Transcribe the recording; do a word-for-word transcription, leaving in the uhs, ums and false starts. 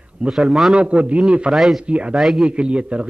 मुसलमानों को दीनी फ़राइज़ की अदायगी के लिए तरग़ीब।